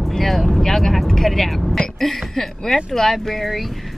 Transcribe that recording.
No, y'all gonna have to cut it out. We're at the library.